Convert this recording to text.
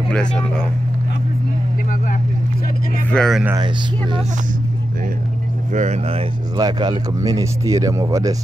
Blessed love. Very nice place. Yeah, very nice. It's like a little mini stadium over there.